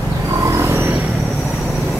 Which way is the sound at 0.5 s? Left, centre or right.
Right.